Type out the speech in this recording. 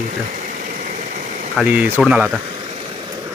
इकडं खाली सोडून आला आता.